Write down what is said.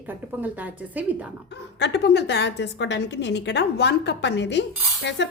కట్టు పొంగల్ తయారు చేసే విధానం. కట్టు పొంగల్ తయారు చేసుకోవడానికి నేను ఇక్కడ 1 కప్ అనేది పెసర.